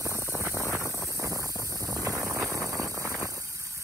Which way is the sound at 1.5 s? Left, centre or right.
Right.